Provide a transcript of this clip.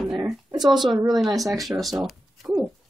In there. It's also a really nice extra, so cool.